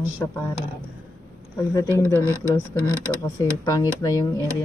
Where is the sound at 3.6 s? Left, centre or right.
Centre.